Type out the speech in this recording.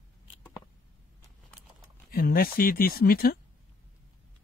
And let's see this meter.